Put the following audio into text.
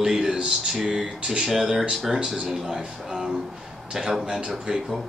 Leaders to share their experiences in life, to help mentor people.